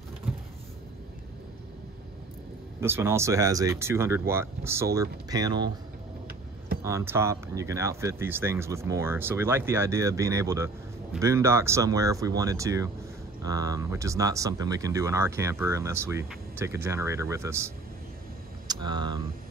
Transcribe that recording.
This one also has a 200-watt solar panel on top, and you can outfit these things with more. So we like the idea of being able to boondock somewhere if we wanted to, which is not something we can do in our camper unless we take a generator with us.